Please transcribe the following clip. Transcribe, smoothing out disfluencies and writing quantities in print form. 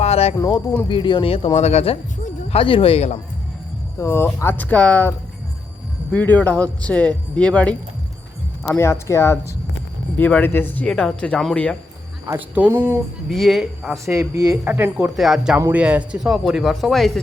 আর এক নতুন ভিডিও নিয়ে তোমাদের কাছে হাজির হয়ে গেলাম। তো আজকার ভিডিওটা হচ্ছে বিয়েবাড়ি। আমি আজকে বিয়েবাড়িতে এসেছি। এটা হচ্ছে জামুড়িয়া। আজ তনু বিয়ে আসে, বিয়ে অ্যাটেন্ড করতে আজ জামুড়িয়া এসেছি, সব পরিবার সবাই এসেছে।